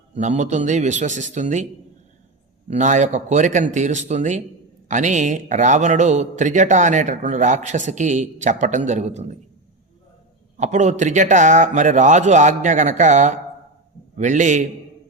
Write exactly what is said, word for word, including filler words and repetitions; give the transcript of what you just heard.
నమ్ముతుంది, విశ్వసిస్తుంది, నా యొక్క కోరికను తీరుస్తుంది అని రావణుడు త్రిజట అనేటటువంటి రాక్షసికి చెప్పటం జరుగుతుంది. అప్పుడు త్రిజట మరి రాజు ఆజ్ఞ గనక వెళ్ళి.